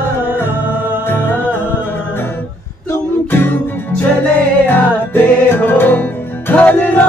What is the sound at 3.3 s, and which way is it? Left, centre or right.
Music, left.